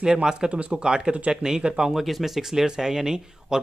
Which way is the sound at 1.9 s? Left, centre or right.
Centre.